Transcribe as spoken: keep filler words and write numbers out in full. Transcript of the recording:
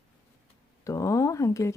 또 한길.